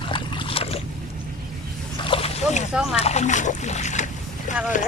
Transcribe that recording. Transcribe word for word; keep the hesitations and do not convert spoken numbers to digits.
ต้นสองมัด เป็นหนัก เอาเลย.